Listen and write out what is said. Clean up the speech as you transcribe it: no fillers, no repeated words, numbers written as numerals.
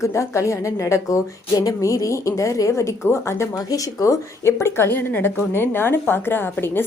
தான் கல்யாணம் நடக்கும். என்னை மீறி இந்த ரேவதிக்கும் அந்த மகேஷுக்கும் எப்படி கல்யாணம் நடக்கும்னு நானும் பாக்குறேன் அப்படின்னு.